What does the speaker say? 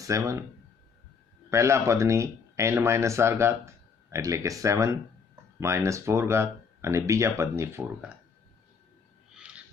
7. પહેલા પદની N minus R ઘાત, એટલે કે 7 માઇનસ 4 ઘાત, અને બીજા પદની 4 ઘાત.